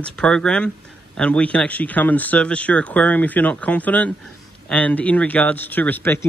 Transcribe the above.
Program, and we can actually come and service your aquarium if you're not confident. And in regards to respecting